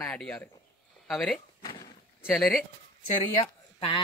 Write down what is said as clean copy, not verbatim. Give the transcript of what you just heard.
Add ചെയ്യാറ്. അവര് ചിലര് ചെറിയ.